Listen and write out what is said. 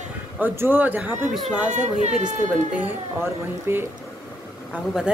और जो जहाँ पे विश्वास है वहीं पे रिश्ते बनते हैं और वहीं पे आपको पता है।